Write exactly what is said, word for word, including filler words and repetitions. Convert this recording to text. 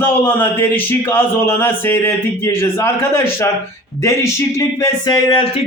Olana derişik, az olana seyreltik diyeceğiz. Arkadaşlar, derişiklik ve seyreltik.